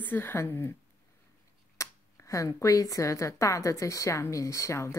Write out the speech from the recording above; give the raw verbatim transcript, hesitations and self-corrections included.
是很很规则的，大的在下面，小的。